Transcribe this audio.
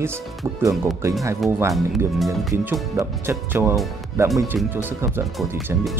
Bức tường cổ kính hay vô vàn những điểm nhấn kiến trúc đậm chất châu Âu đã minh chứng cho sức hấp dẫn của thị trấn Địa.